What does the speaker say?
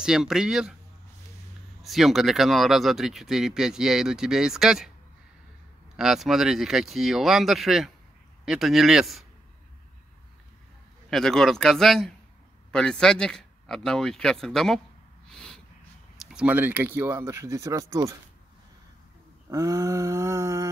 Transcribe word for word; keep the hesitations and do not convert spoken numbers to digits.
Всем привет! Съемка для канала раз, два, три, четыре, пять. Я иду тебя искать. А смотрите, какие ландыши. Это не лес. Это город Казань. Палисадник одного из частных домов. Смотрите, какие ландыши здесь растут.